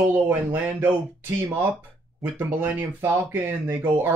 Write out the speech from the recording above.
Solo and Lando team up with the Millennium Falcon, and they go